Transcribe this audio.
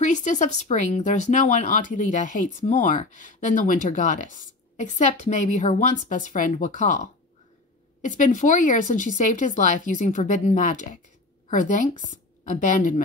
Priestess of Spring, there's no one Auntie Lita hates more than the winter goddess, except maybe her once best friend Wakal. It's been 4 years since she saved his life using forbidden magic. Her thanks? Abandonment.